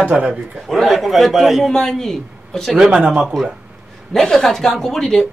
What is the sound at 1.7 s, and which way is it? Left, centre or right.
Speech, centre.